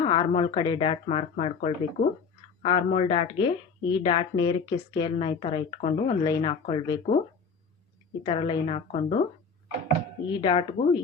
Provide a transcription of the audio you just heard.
Armhole ಕಡೆ dot mark ಮಾಡ್ಕೊಳ್ಬೇಕು. Armhole ಡಾಟ್ಗೆ ಈ ಡಾಟ್ ನೇರಕ್ಕೆ ಸ್ಕೇಲ್ನ ಈ ಥರ ಇಟ್ಕೊಂಡು ಒಂದು ಲೈನ್ ಹಾಕ್ಕೊಳ್ಬೇಕು. ಈ ಥರ ಲೈನ್ ಹಾಕ್ಕೊಂಡು ಈ ಡಾಟ್ಗೂ.